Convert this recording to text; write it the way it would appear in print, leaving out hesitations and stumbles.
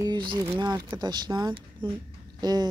120 arkadaşlar.